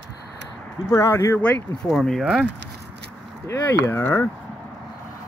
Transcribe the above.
You were out here waiting for me, huh? Yeah, you are.